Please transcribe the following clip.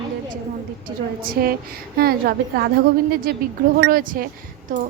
যে মন্দিরটি রয়েছে, হ্যাঁ, রাধা গোবিন্দের যে বিগ্রহ রয়েছে, তো।